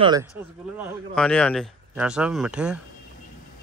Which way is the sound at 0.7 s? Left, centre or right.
Centre.